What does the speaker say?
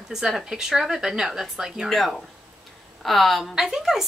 Is that a picture of it? But no, that's like yarn. No. I think I